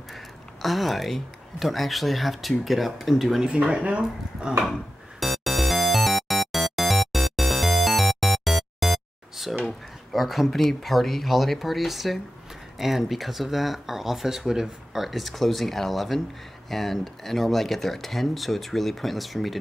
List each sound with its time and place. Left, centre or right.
0.1 s speech: centre
3.4 s speech: centre
5.2 s music: centre
9.7 s speech: centre